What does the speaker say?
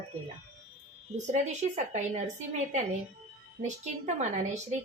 केला. दुसऱ्या दिवशी सकाळी नरसी मेहत्याने निश्चिंत मनाने श्री.